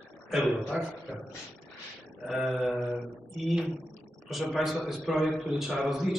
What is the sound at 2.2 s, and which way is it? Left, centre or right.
A man's voice, centre.